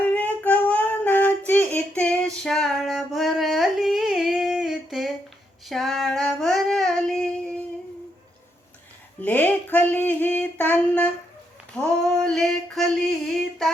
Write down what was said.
कवनाची इथे शाळा भरली, इथे शाळा भरली. लेख लिहिताना, हो लेख लिहिताना.